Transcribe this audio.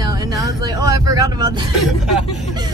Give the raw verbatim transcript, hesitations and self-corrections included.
And I was like, oh, I forgot about that.